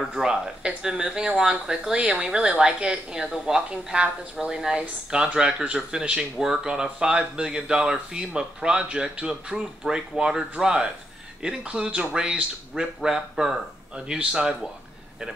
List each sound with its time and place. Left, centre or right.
0.1 s speech: centre